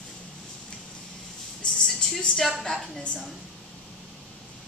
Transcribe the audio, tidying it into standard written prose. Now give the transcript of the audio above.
This is a two-step mechanism.